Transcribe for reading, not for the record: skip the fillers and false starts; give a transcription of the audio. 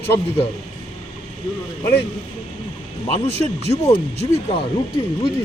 সব দিতে হবে। মানে মানুষের জীবন, জীবিকা, রুটি রুজি।